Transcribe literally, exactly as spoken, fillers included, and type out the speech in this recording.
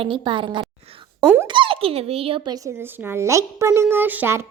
பண்ணி பாருங்கள். உங்களுக்கு இந்த வீடியோ பிடிச்சிருந்துச்சுன்னா லைக் பண்ணுங்கள், ஷேர்.